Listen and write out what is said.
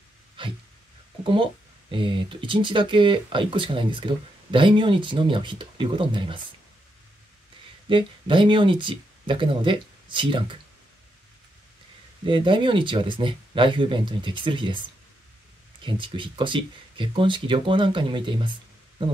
はい。ここも、1日だけ、1個しかないんですけど、大明日のみの日ということになります。で、大明日だけなので C ランク。で、大明日はですね、ライフイベントに適する日です。建築、引っ越し、結婚式、旅行なんかに向いています。なの